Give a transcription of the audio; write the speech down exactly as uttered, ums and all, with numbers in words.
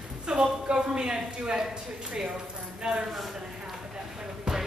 So we'll go from being a duet to a trio for another month and a half. At that point, we'll be ready.